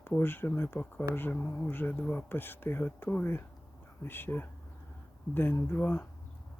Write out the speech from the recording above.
Позже ми покажемо, вже два почти готові. Там ще день-два.